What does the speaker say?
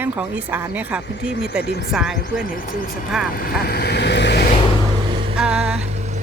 ของอีสานเนี่ยค่ะ พื้นที่มีแต่ดินทรายเพื่อนเห็นดูสภาพนะคะ